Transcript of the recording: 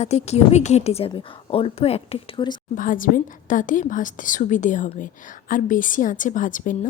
তাতে কী হবে, ঘেঁটে যাবে। অল্প একটা একটু করে ভাজবেন, তাতে ভাজতে সুবিধে হবে। আর বেশি আঁচে ভাজবেন না।